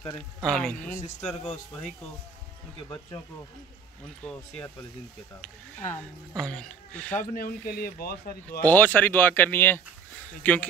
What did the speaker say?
करे। आमीन। उस सिस्टर को, उस भाई को, उनके बच्चों को, उनको सेहत वाली ज़िंदगी अता करे। आमीन। तो सब ने उनके लिए बहुत सारी दुआ, बहुत सारी दुआ करनी है, क्योंकि।